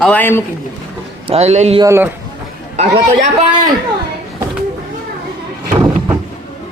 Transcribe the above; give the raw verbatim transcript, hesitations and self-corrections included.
હવે અહીં મૂકી દો. હા, લઈ લ્યો, હાલો. આગળ તો જાપાન.